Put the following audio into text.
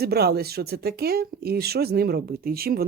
Зібрались, що це таке і що з ним робити, і чим воно.